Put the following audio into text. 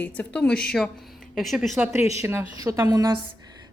Це в тому, що якщо пішла тріщина, що там у нас?